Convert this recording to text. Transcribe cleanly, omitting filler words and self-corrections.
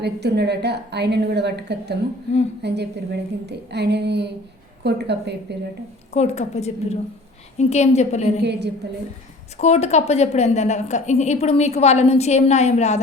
వ్యక్తి ఉన్నాడట, ఆయనను కూడా పట్టుకొస్తాము అని చెప్పారు మేడం. ఇంతే, ఆయనని కోర్టుకు అప్ప చెప్పారట. కోర్టుకు అప్ప చెప్పారు, ఇంకేం చెప్పలేరు? ఇంకేం చెప్పలేదు. కోర్టుకు అప్ప చెప్పుడు ఏందన్న, ఇప్పుడు మీకు వాళ్ళ నుంచి ఏం న్యాయం రాదా?